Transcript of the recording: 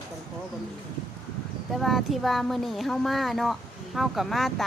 ต้องขอเพิ่นอีก แต่ว่าที่ว่ามื้อนี้เฮามาเนาะเฮาก็มาต